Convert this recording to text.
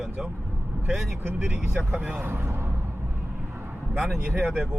괜히 건드리기 시작하면 나는 일해야 되고.